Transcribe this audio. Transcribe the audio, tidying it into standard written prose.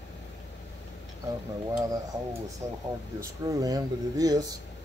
I don't know why that hole is so hard to get a screw in, but it is.